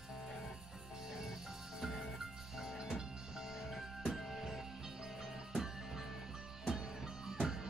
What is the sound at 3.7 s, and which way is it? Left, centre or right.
Music, centre.